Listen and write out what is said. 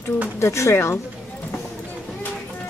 Do the trail.